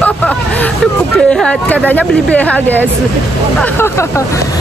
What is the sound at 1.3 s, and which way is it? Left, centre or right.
Speech, centre.